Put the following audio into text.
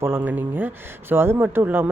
போகலாங்க நீங்கள். ஸோ அது மட்டும் இல்லாமல்.